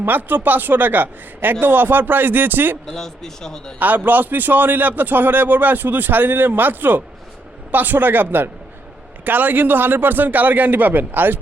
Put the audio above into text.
মাত্র 500 টাকা, একদম অফার প্রাইস দিয়েছি। ব্লাউজ পিস সহ দেয়। আর ব্লাউজ পিস সহ নিলে আপনার 600 টাকা পড়বে, আর শুধু শাড়ি নিলে মাত্র 500 টাকা। আপনার কালার কিন্তু 100% কালার গ্যারান্টি পাবেন। আর।